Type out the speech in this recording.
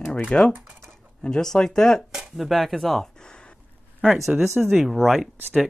There we go. And just like that, the back is off. All right, so this is the right stick.